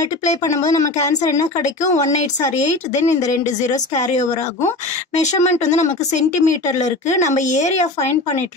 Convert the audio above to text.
Multiply பண்ணும்போது நமக்கு answer என்ன கிடைக்கும்? 1 8 are 8. தென் இந்த ரெண்டு zeros carry over ஆகும். மெஷர்மெண்ட் வந்து நமக்கு சென்டிமீட்டரில் இருக்குது. நம்ம ஏரியா ஃபைண்ட் பண்ணிட்டு.